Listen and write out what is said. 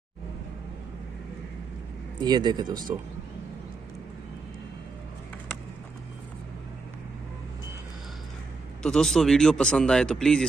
ये देखें दोस्तों। तो दोस्तों वीडियो पसंद आए तो प्लीज़।